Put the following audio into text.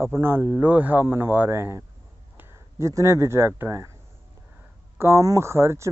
अपना लोहा मनवा रहे हैं। जितने भी ट्रैक्टर हैं, कम खर्च।